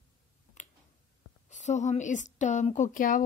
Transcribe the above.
सो हम इस टर्म को क्या